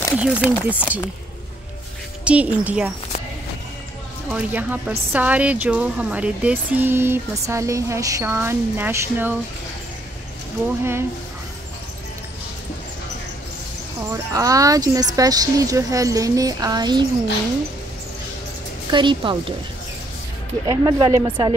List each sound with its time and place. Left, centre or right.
0.2 s speech: centre
2.2 s speech: centre
4.3 s speech: centre
10.8 s speech: centre
14.1 s speech: centre
18.9 s a woman's voice: centre
20.6 s speech: centre